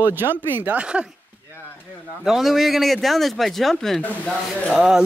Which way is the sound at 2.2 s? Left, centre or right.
Centre.